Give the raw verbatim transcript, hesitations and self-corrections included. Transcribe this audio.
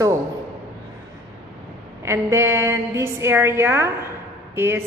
Stove. And then this area is